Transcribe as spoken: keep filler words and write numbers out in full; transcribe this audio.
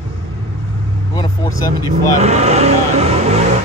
We went a four seventy flat.